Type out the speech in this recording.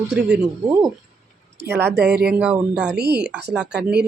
కూతురివి నువ్వు, ఎలా ధైర్యంగా ఉండాలి, అసలు ఆ కన్నీళ్ళు.